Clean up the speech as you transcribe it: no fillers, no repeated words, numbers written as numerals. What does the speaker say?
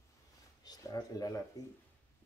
Start Lullaby.